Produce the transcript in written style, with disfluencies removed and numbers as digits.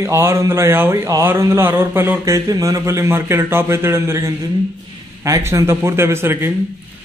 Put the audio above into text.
650, 660 రూపాయల వరకు అయితే మదనపల్లి మార్కెట్లో టాప్ అయితే జరిగింది. యాక్షన్ అంతా పూర్తి అయ్యేసరికి.